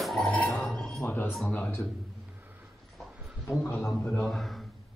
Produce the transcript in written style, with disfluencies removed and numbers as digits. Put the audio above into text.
Oh, da, guck mal, da ist noch eine alte Bunkerlampe da.